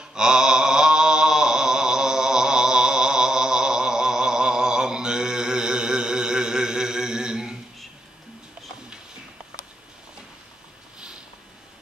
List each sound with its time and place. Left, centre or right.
0.1 s mantra: centre